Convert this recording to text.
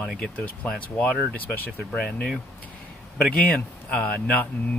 To get those plants watered, especially if they're brand new. But again, not